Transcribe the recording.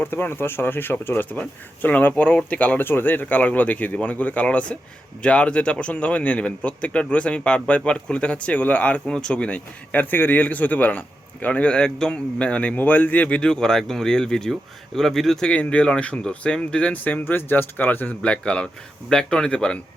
করতে পারেন অথবা সরাসরি শপে চলে আসতে পারেন। চলুন আমরা পরবর্তী কালারে চলে যাই। এটা কালারগুলো দেখিয়ে দিব, অনেকগুলো কালার আছে, যার যেটা পছন্দ হবে নিয়ে নেবেন। প্রত্যেকটা ড্রেস আমি part by part খুলে দেখাচ্ছি, এগুলো আর কোনো ছবি নাই, এর থেকে রিয়েল কিছু হতে পারে না, কারণ এগুলো একদম মানে মোবাইল দিয়ে ভিডিও করা, একদম রিয়েল ভিডিও। এগুলো ভিডিও থেকে ইন রিয়েল অনেক সুন্দর। Same design, same dress, just colour change, black colour, ব্ল্যাকটাও নিতে পারেন।